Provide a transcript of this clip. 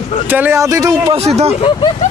चले आते तो ऊपर सीधा।